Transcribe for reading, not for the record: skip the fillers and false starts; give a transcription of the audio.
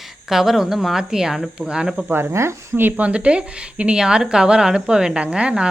கவரை வந்து மாற்றி அனுப்ப பாருங்கள். இப்போ வந்துட்டு இனி யாரும் கவர் அனுப்ப வேண்டாங்க. நான்.